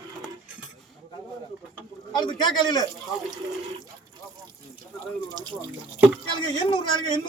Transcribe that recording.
அடுத்து கேட்கல கேளுங்க 800 கேளுங்க.